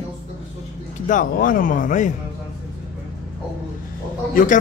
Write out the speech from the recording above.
Que da hora, mano, aí. E eu quero